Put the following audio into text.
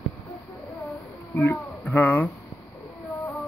No. Huh? No.